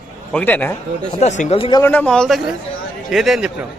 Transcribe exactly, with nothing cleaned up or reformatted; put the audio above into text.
ఒకటేనా? అంతా single single ఉండే మా వాళ్ళ దగ్గర. ఏదేని చెప్పినావు?